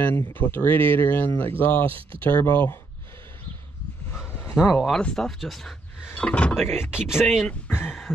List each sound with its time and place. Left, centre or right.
0.0 s speech: left
4.1 s a sound: left
4.7 s speech: centre
6.1 s speech: centre
6.7 s speech: left
7.2 s speech: centre
7.6 s speech: left